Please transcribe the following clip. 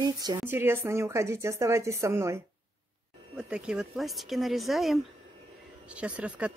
Интересно, не уходите, оставайтесь со мной. Вот такие вот пластики нарезаем. Сейчас раскатаем.